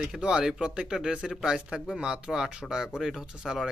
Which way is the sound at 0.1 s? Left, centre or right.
Centre.